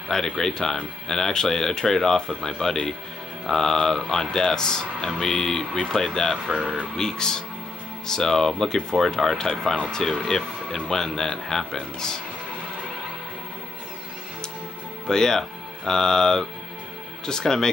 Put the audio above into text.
I had a great time, and actually I traded off with my buddy on Dess, and we played that for weeks. So I'm looking forward to RType Final 2 if and when that happens. But yeah, just kind of make